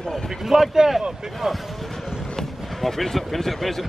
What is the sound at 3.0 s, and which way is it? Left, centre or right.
Speech, centre.